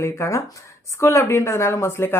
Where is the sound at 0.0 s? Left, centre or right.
Left.